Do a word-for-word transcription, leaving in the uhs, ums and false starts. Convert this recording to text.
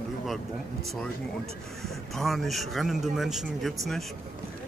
Überall Bombenzeugen und panisch rennende Menschen gibt's nicht.